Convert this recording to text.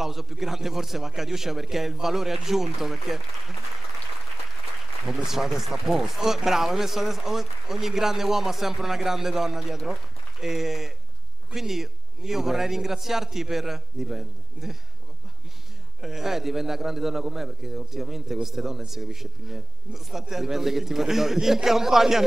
L'applauso più grande forse va a Katiuscia, perché è il valore aggiunto, perché ho messo la testa a posto. Oh, bravo, hai messo la testa. Ogni grande uomo ha sempre una grande donna dietro. E quindi io vorrei ringraziarti per... Dipende. Dipende da grande donna con me, perché ultimamente queste donne non si capisce più niente. Sta attento, dipende che tipo di donna. In Campania.